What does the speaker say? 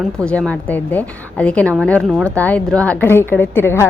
ಪೂಜೆ ಮಾಡ್ತಾಯಿದ್ದೆ. ಅದಕ್ಕೆ ನಮ್ಮ ಮನೆಯವ್ರು ನೋಡ್ತಾ ಇದ್ದರು, ಆ ಕಡೆ ಈ ಕಡೆ ತಿರುಗಾ.